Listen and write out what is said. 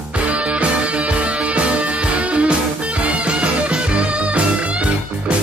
(no speech)